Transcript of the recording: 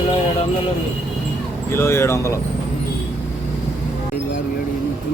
Kilo 700 ఉంది. Kilo 700. 5, 6, 7, 8.